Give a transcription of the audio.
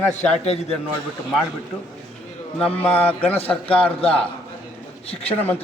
Shortage ಇದೆ ನೋಡಿಬಿಟ್ಟು ಮಾಡಿಬಿಟ್ಟು ನಮ್ಮ ಘನ ಸರ್ಕಾರದ ಶಿಕ್ಷಣ ಮಂತ್ರಿ.